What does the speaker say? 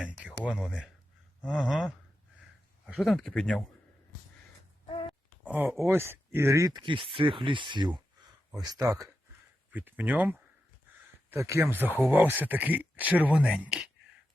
Вон вони. Ага. А що там таке підняв? А ось і рідкість цих лісів. Ось так під пнем таким заховався такий червоненький.